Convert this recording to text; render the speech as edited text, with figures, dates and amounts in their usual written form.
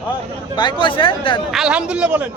ভাই কইছে দেন। আলহামদুলিল্লাহ বলেন।